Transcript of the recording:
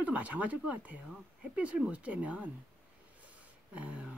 도 마찬가지일 것 같아요. 햇빛을 못 쬐면.